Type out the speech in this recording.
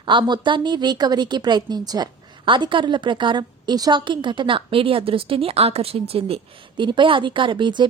ఆ మొత్తాన్ని రీకవరీకి ప్రయత్నించారు. అధికారుల ప్రకారం ఈ షాకింగ్ ఘటన మీడియా దృష్టిని ఆకర్షించింది. దీనిపై అధికార బీజేపీ.